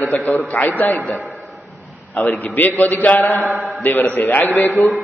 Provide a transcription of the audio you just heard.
ತಕ್ಕವರು ಕಾಯ್ತಾ ಇದ್ದಾರೆ. ಅವರಿಗೆ ಬೇಕು ಅಧಿಕಾರ, ದೇವರ ಸೇವೆ ಆಗಬೇಕು.